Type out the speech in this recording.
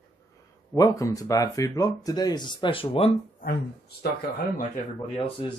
Welcome to Bad Food Blog. Today is a special one. I'm stuck at home like everybody else is.